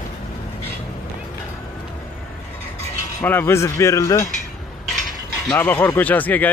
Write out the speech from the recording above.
Mana vызов berildi. Navbahor ko'chasiga.